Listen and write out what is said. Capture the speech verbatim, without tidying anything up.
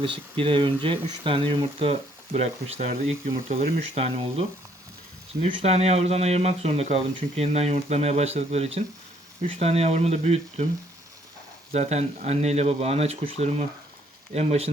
Yaklaşık bir ay önce üç tane yumurta bırakmışlardı. İlk yumurtalarım üç tane oldu. Şimdi üç tane yavrudan ayırmak zorunda kaldım. Çünkü yeniden yumurtlamaya başladıkları için. üç tane yavrumu da büyüttüm. Zaten anne ile baba anaç kuşlarımı en başında